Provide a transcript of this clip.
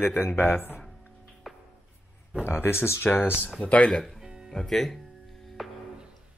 And bath. This is just the toilet, okay?